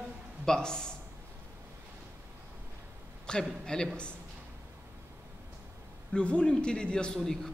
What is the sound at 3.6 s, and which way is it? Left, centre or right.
Speech, centre.